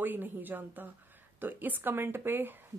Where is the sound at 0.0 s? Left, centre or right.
Right.